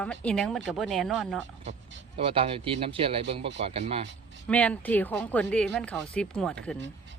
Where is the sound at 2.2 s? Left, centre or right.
Centre.